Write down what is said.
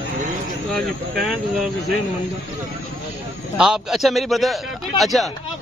65,000 आप अच्छा मेरी ब्रदर, अच्छा।